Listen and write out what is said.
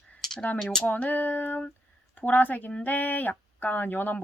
그 다음에 요거는 보라색인데 약간 연한.